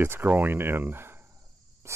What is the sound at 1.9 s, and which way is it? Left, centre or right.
Cricket, right.